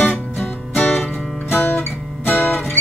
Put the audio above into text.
(no speech)